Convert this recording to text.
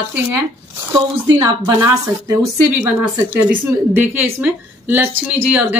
आते हैं तो उस दिन आप बना सकते हैं, उससे भी बना सकते हैं। इसमें देखिए, इसमें लक्ष्मी जी और।